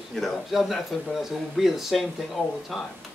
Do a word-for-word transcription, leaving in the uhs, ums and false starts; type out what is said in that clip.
You know. Perhaps. I'm not but it will be the same thing all the time.